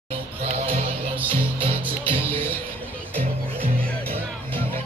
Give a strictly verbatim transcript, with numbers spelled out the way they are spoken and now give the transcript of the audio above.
No problems, got to be lit.